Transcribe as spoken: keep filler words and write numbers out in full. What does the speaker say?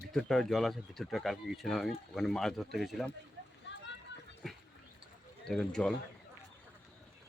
ভিতরটা জল আছে, ভিতরটা কালকে গেছিলাম আমি, ওখানে মাছ ধরতে গেছিলাম। দেখেন জল।